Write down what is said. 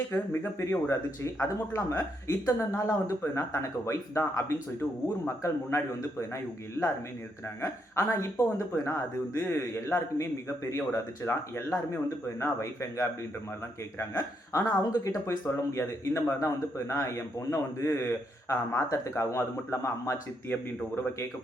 மிகப்பெரிய ஒரு அதிர்ச்சி. அது மட்டும் இல்லாம இத்தனை நாளா வந்து பார்த்தீங்கன்னா தனக்கு ஒய்ஃப் தான் அப்படின்னு சொல்லிட்டு ஊர் மக்கள் முன்னாடி வந்து பார்த்தீங்கன்னா இவங்க எல்லாருமே நிறுத்துனாங்க. ஆனா இப்போ வந்து பார்த்தீங்கன்னா அது வந்து எல்லாருக்குமே மிகப்பெரிய ஒரு அதிர்ச்சி தான். எல்லாருமே வந்து பார்த்தீங்கன்னா ஒய்ஃப் எங்க அப்படின்ற மாதிரி தான் கேட்குறாங்க. ஆனா அவங்க கிட்ட போய் சொல்ல முடியாது. இந்த மாதிரி தான் வந்து பார்த்தீங்கன்னா என் பொண்ணை வந்து மாத்துறதுக்காகவும் அது மட்டும் இல்லாம அம்மா சித்தி அப்படின்ற உறவை கேட்க.